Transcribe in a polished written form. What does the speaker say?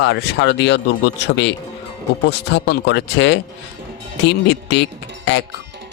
শারদীয় দুর্গোৎসবে উপস্থাপন করেছে থিম ভিত্তিক এক।